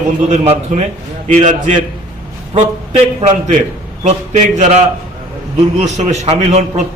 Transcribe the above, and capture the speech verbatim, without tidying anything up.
বন্ধুদের মাধ্যমে এই রাজ্যের প্রত্যেক প্রান্তের প্রত্যেক যারা দুর্গোৎসবে সামিল হন।